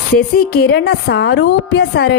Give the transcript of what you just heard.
శశికిరణ సారూప్య.